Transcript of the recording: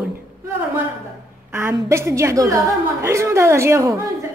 لا غير ما نهضر. عم باش تجي حدودك. لا، غير ما نهضر. علاش ما تهضرش يا خو؟